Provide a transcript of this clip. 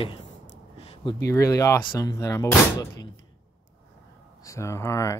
Would be really awesome that I'm overlooking. So, all right.